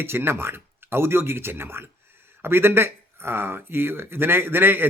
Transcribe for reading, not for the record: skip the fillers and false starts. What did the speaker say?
ചിഹ്നമാണ്, ഔദ്യോഗിക ചിഹ്നമാണ്. അപ്പോൾ ഇതിനെ.